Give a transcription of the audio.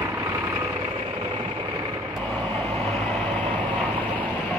(no speech)